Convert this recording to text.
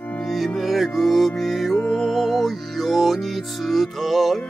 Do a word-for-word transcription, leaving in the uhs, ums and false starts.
御恵みを世に伝え。